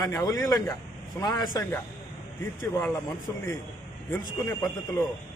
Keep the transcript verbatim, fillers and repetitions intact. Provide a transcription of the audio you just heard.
దాన్ని అవలీలంగా సునాయాసంగా తీర్చి వాళ్ళ మనసుల్ని గెలుచుకునే పద్ధతిలో.